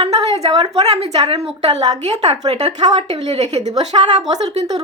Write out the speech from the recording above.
ঠান্ডা হয়ে যাওয়ার পরে আমি জারের মুখটা লাগিয়ে তারপর এটা খাওয়ার টেবিলে রেখে দিব। সারা বছর কিন্তু।